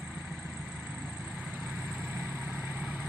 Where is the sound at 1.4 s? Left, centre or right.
Centre.